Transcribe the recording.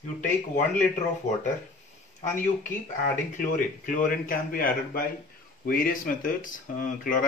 You take 1 liter of water and you keep adding chlorine. Chlorine can be added by various methods.